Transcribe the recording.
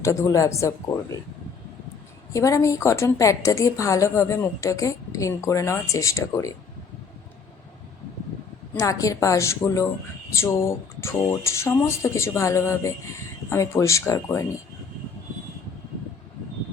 ধুলো অ্যাবজর্ব করবেই। এবার আমি এই কটন প্যাডটা দিয়ে ভালোভাবে মুখটাকে ক্লিন করে নেওয়ার চেষ্টা করি। নাকের পাশগুলো, চোখ, ঠোঁট সমস্ত কিছু ভালোভাবে আমি পরিষ্কার করে নিই।